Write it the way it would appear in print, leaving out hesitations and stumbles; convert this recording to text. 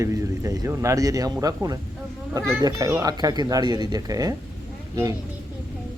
વીજળી થાય છે હો. નાળિયેરી સામું રાખું ને એટલે દેખાય હો, આખે આખી નાળિયેરી દેખાય. હે, જોઈ.